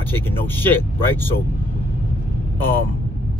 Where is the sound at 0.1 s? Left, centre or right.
Centre.